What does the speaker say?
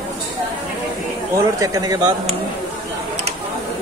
Overload check करने के बाद हम।